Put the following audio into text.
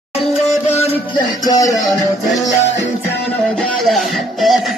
الله بانت الحكاية نوتيلا انت نوغايا حطيت.